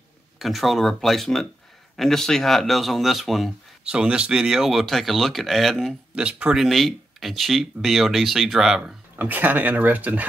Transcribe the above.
controller replacement and just see how it does on this one. So in this video, we'll take a look at adding this pretty neat and cheap BLDC driver. I'm kind of interested in